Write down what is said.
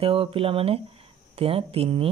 ହେବ ପିଲାମାନେ? 3।